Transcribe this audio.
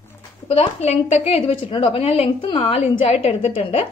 ഇപ്പോൾ ഇതാ ലെങ്ത് ഒക്കെ എഴുതി വെച്ചിട്ടുണ്ട്. അപ്പോൾ ഞാൻ ലെങ്ത് 4 ഇഞ്ചായിട്ട് എടുത്തിട്ടുണ്ട്.